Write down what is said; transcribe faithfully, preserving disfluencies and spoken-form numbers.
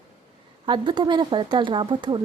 అద్భుతమైన ఫలితాలు రాబోతూ ఉన్నాయి.